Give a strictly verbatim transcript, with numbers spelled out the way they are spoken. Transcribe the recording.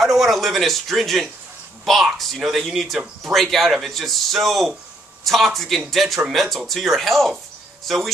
I don't want to live in a stringent box, you know, that you need to break out of. It's just so toxic and detrimental to your health. So we